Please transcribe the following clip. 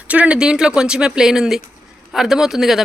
చూడండి, దీంట్లో కొంచెమే ప్లెయిన్ ఉంది, అర్థమవుతుంది కదా.